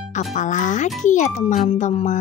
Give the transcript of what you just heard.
Apalagi ya teman-teman?